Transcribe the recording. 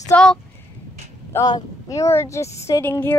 So, we were just sitting here.